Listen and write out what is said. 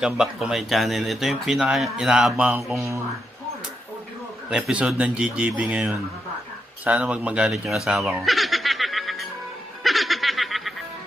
Welcome back to my channel. Ito yung pinaka inaabangan kong episode ng GGB ngayon. Sana wag magalit yung asawa ko.